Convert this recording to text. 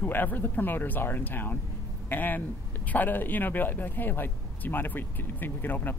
Whoever the promoters are in town, and try to, you know, be like, hey, like, do you mind if we think we can open up